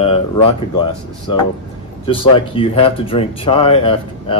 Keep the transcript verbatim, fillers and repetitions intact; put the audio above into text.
Uh, Raaka glasses. So just like you have to drink chai after.